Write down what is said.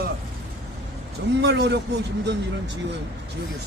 정말 어렵고 힘든 이런 지역에서.